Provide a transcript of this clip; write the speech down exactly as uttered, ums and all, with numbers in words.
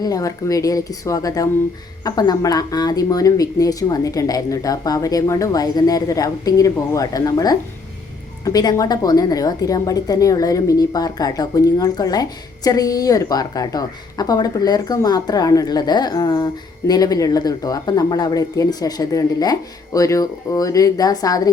എല്ലാവർക്കും വീഡിയോയിലേക്ക് സ്വാഗതം. അപ്പം നമ്മൾ ആദിമോനും വിഘ്നേഷും വന്നിട്ടുണ്ടായിരുന്നു കേട്ടോ. അപ്പോൾ അവരെയും കൊണ്ട് വൈകുന്നേരത്തെ ഒരു ഔട്ടിങ്ങിന് പോവുക കേട്ടോ നമ്മൾ. അപ്പോൾ ഇതെങ്ങോട്ടാണ് പോകുന്നതെന്നറിയോ? തിരുവമ്പാടി തന്നെയുള്ള ഒരു മിനി പാർക്കാട്ടോ. കുഞ്ഞുങ്ങൾക്കുള്ള ചെറിയൊരു പാർക്കാട്ടോ. അപ്പോൾ അവിടെ പിള്ളേർക്ക് മാത്രമാണുള്ളത്, നിലവിലുള്ളത് കേട്ടോ. അപ്പം നമ്മൾ അവിടെ എത്തിയതിന് ശേഷം ഇത് കണ്ടില്ലേ, ഒരു ഒരു ഇതാ സാധനം.